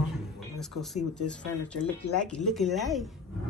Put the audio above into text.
Let's go see what this furniture look like. Look like.